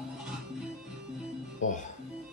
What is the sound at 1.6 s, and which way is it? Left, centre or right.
Music, left.